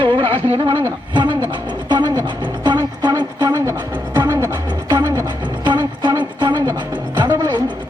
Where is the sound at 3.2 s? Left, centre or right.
Right.